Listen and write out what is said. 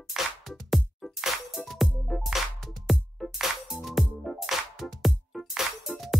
(no speech)